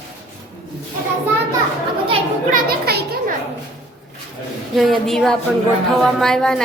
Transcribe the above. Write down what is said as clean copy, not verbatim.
જો અહીંયા દીવા પણ ગોઠવવામાં આવ્યા.